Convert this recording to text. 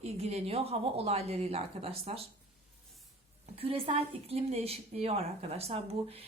İlgileniyor hava olaylarıyla arkadaşlar. Küresel iklim değişikliği var arkadaşlar. Bu